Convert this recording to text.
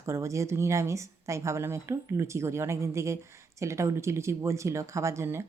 করবো, যেহেতু নিরামিষ তাই ভাবলাম একটু লুচি করি। অনেক দিন থেকে ছেলেটাও লুচি লুচি বলছিল খাবার জন্যে।